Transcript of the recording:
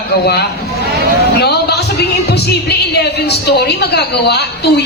Magagawa. No? Baka sabihin niyo, imposible, 11 story magagawa. 2